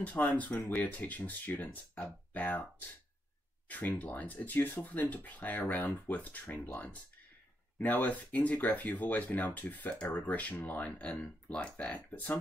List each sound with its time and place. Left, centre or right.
0.0 s speech: centre
7.8 s speech: left